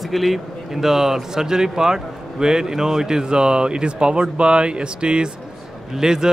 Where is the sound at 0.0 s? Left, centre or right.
Centre.